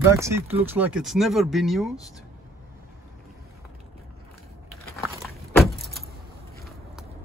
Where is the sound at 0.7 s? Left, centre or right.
Centre.